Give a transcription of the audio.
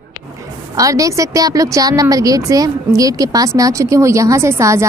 और देख सकते हैं आप लोग 4 नंबर गेट के पास में आ चुके हो। यहाँ से।